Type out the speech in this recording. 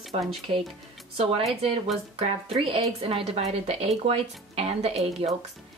Sponge cake. So what I did was grab 3 eggs and I divided the egg whites and the egg yolks.